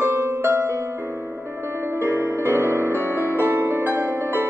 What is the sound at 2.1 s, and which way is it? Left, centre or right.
Music, right.